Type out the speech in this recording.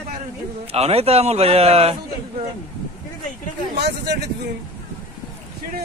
अहो नाही तर अमोल भैया. माणसं चढले तिथून.